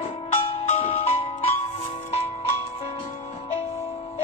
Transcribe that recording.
(no speech)